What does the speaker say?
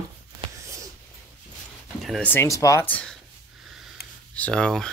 Kind of the same spots. So